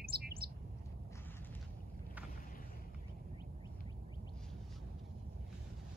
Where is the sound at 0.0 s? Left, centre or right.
Right.